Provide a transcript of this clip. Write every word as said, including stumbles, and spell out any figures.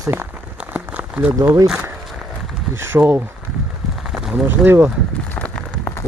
Цей льодовик пішов. А можливо,